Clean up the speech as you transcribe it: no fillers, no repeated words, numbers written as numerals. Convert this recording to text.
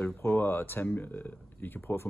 Vi prøver at tage, I kan prøve at få.